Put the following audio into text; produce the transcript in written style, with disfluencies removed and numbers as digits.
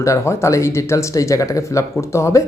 হয়, তাহলে এই ডিটেলসটা এই জায়গাটাকে ফিল আপ করতে হবে।